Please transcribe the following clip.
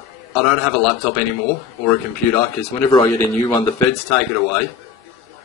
I don't have a laptop anymore or a computer because whenever I get a new one, the feds take it away.